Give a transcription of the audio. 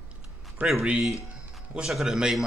Great read. Wish I could have made my.